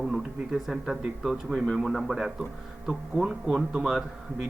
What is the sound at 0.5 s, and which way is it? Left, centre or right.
A man's voice, centre.